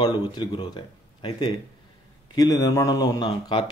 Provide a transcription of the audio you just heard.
ఒత్తిడికి గురవుతాయి. అయితే కీళ్ళు నిర్మాణంలో ఉన్న.